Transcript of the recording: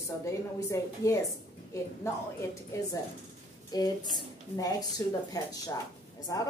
So then we say, yes, no, it isn't. It's next to the pet shop. Is that